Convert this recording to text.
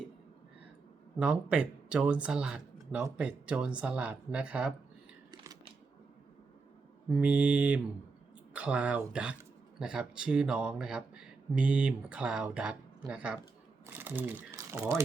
น้องเป็ดโจรสลัด น้องเป็ดโจรสลัดนะครับ Meme Clown Duck นะครับ ชื่อน้องนะครับ Meme Clown Duck นะครับ นี่ อ๋อ